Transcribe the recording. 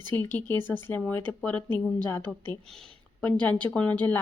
Silkie केस असल्यामुळे ते परत निघून जात होते. पण ज्यांचे कोणाचे.